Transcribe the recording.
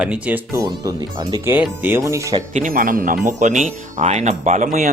పనిచేస్తూ ఉంటుంది. అందుకే దేవుని శక్తిని మనం నమ్ముకొని ఆయన బలము.